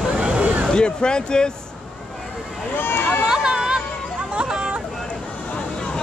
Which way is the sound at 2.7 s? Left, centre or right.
Left.